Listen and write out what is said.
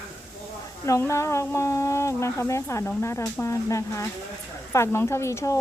น้องน่ารักมากนะคะแม่ค่ะน้องน่ารักมากนะคะ ฝากน้องทวีโช